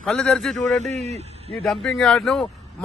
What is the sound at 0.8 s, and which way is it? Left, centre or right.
Speech, right.